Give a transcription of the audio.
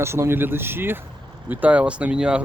Шановні глядачі, вітаю вас на Мініагро.